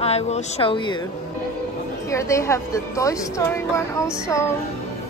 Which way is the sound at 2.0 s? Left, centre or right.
Centre.